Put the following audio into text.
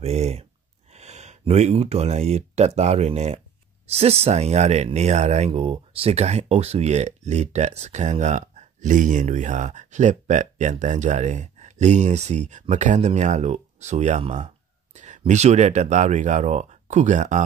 ပဲ။နွေဦးတော်လန်ရေးတပ်သားတွေနဲ့စစ်ဆိုင်ရတဲ့နေရာတိုင်းကိုစစ်ကိုင်းအုပ်စုရဲ့လေတပ်စခန်းကလေရင်တွေဟာလှည့်ပတ်ပျံသန်းကြတယ်။လေရင်စီမခမ်းသမျှလို့ဆိုရမှာ။မိရှို့တဲ့တပ်သားတွေကတော့ခုခံအား